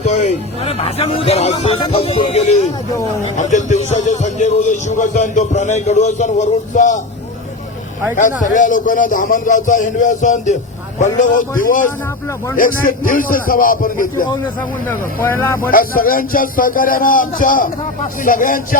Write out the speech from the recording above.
जर अशीच खचून गेली, आमचे दिवसाचे संजय भाऊ देशमुख असन, तो प्रणय कडू असन वरुडचा, या सगळ्या लोकांना, धामणगावचा हेंडवे असन, बल्लभाऊ दिवस 150 सभा आपण घेतल्या. या सगळ्यांच्या सहकार्यानं, आमच्या सगळ्यांच्या.